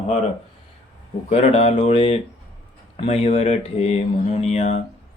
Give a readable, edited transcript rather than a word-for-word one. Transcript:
उकरडा लोळे महिवर ठे म्हणून या.